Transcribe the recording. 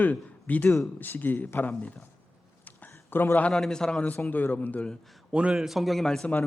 믿으시기 바랍니다. 그러므로 하나님이 사랑하는 성도 여러분들, 오늘 성경이 말씀하는